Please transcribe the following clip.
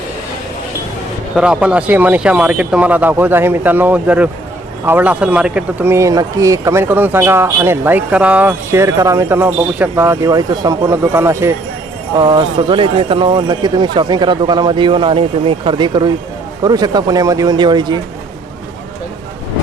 तर आपण असे मनीषा मार्केट तुम्हाला दाखवत आहे मित्रांनो. जर आवडला असेल मार्केट तर तुम्ही नक्की कमेंट करून सांगा आणि लाईक करा, शेअर करा मित्रांनो. बघू शकता, दिवाळीचं संपूर्ण दुकान असे सजवले आहेत मित्रांनो. नक्की तुम्ही शॉपिंग करा दुकानामध्ये येऊन आणि तुम्ही खरेदी करू शकता पुण्यामध्ये येऊन दिवाळीची.